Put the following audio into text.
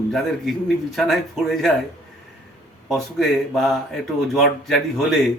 যাদের গিন্নি বিছানায় পড়ে যায় অসুখে বা একটু জ্বর জারি হলে।